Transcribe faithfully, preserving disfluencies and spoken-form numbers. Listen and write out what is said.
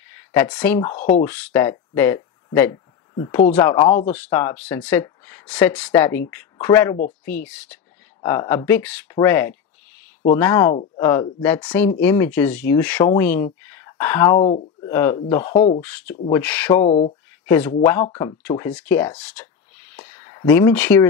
That same host that that that pulls out all the stops and set, sets that incredible feast, uh, a big spread. Well, now uh, that same image is used showing how uh, the host would show his welcome to his guest. The image here